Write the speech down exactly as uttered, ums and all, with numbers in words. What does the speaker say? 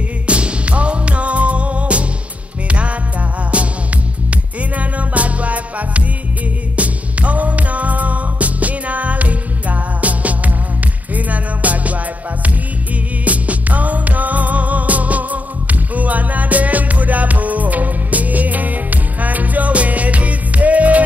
Oh no, me not die. In a no bad wife I see. Oh no, in a linger. In a no bad wife I see. Oh no, one of them good about me. And Joey did say.